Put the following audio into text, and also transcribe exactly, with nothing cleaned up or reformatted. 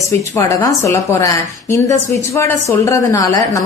ஸ்விட்ச் வேர்டை தான் சொல்ல போறேன். இந்த ஸ்விட்ச் வேர்டை சொல்றதுனால.